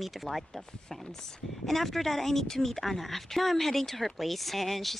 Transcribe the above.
Meet a lot of friends. And after that, I need to meet Anna after. Now I'm heading to her place and she's